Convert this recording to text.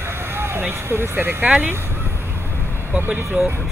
Tunaishukuru serikali kwa kweli.